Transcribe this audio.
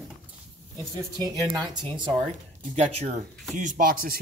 In 15 and 19, sorry, you've got your fuse boxes.